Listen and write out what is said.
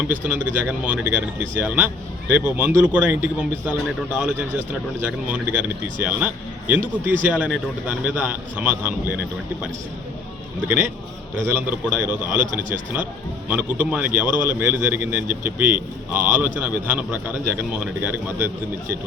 పంపిస్తున్నందుకు జగన్మోహన్ రెడ్డి గారిని తీసేయాలన్నా, రేపు మందులు కూడా ఇంటికి పంపించాలనేటువంటి ఆలోచన చేస్తున్నటువంటి జగన్మోహన్ రెడ్డి గారిని తీసేయాలన్నా, ఎందుకు తీసేయాలనేటువంటి దాని మీద సమాధానం లేనటువంటి పరిస్థితి. అందుకనే ప్రజలందరూ కూడా ఈరోజు ఆలోచన చేస్తున్నారు, మన కుటుంబానికి ఎవరి వల్ల మేలు జరిగింది అని చెప్పి ఆ ఆలోచన విధానం ప్రకారం జగన్మోహన్ రెడ్డి గారికి మద్దతు ఇచ్చేటువంటి.